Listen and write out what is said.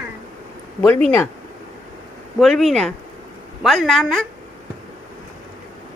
বলবি না, বলবি না, বল না না।